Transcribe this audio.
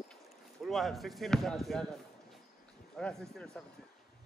What do I have, 16 or 17? I got 16 or 17.